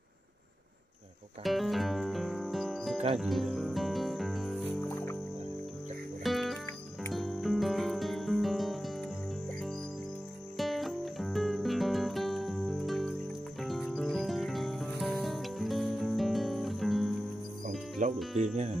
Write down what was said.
Có cá. Cái cá gì đây? Con thịt lấu đầu tiên nha.